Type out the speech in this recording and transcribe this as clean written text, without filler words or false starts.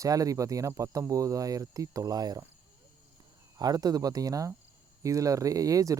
Salary பார்த்தீங்கன்னா 19,900. அடுத்தது பார்த்தீங்கன்னா இதில் ஏஜ்.